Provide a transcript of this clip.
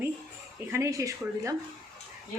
আমি এখানেই শেষ করে দিলাম।